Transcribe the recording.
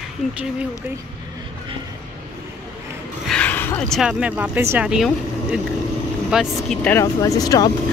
Entry भी हो गई। अच्छा, मैं वापस जा रही हूँ बस की तरफ, बस स्टॉप।